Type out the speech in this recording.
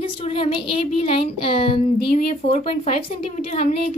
Student, हमें AB line दी हुई है 4.5 सेंटीमीटर। हमने एक